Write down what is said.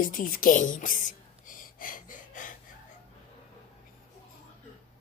These games.